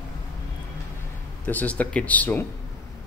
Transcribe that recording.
This is the kids room.